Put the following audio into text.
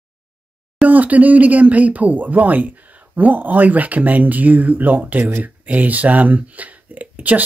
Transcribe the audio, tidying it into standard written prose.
Good afternoon again, people. Right, what I recommend you lot do is just